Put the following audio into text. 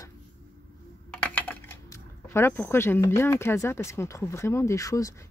Voilà pourquoi j'aime bien Casa, parce qu'on trouve vraiment des choses.